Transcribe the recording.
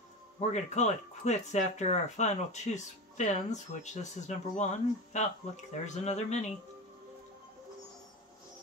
We're going to call it quits after our final two spins, which this is number one. Oh, look, there's another mini.